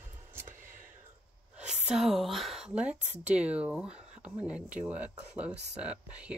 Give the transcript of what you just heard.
So let's do, I'm going to do a close-up here.